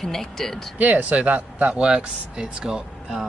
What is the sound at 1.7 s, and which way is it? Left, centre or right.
Speech, right.